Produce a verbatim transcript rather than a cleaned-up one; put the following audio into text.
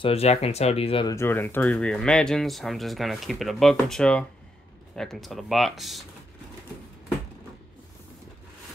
So as y'all can tell, these are the Jordan three Reimagines. I'm just gonna keep it a buck with y'all. Y'all can tell the box.